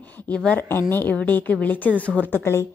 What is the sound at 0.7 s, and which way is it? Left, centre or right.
A woman's voice, left.